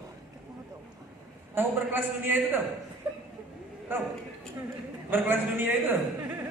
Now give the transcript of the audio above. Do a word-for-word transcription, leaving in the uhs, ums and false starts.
Tahu berkelas dunia itu tahu? Tahu? Berkelas dunia itu tahu?